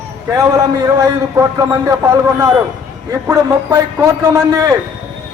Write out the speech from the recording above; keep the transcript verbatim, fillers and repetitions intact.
కేవలం ఇరవై ఐదు కోట్ల మంది పాల్గొన్నారు. ఇప్పుడు ముప్పై కోట్ల మంది.